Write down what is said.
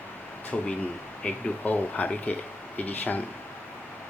Twin X Duo Heritage Edition.